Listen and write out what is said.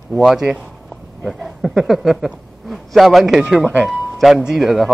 五华街，对，下班可以去买，只要你记得的话。